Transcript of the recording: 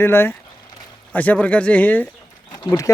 आहे. अशा प्रकारचे हे बुटक्या.